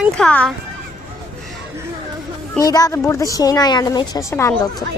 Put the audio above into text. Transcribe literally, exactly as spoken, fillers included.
Kanka. Nida da burada şeyini ayarlamaya çalışıyor. Ben de oturuyorum.